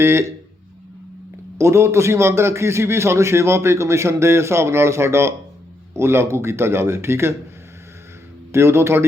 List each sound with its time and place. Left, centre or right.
0.0 s a man's voice: right
1.5 s a man's voice: right
8.5 s a man's voice: right